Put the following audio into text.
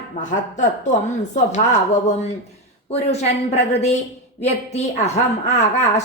മഹത്തത്വം സ്വഭാവവും. പുരുഷൻ പ്രകൃതി വ്യക്തി അഹം ആകാശ.